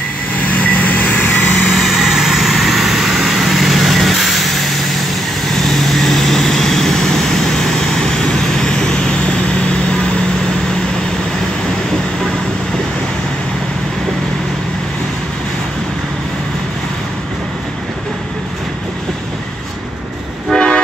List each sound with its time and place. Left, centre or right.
0.5 s vehicle: left
1.7 s vehicle: centre
20.5 s toot: centre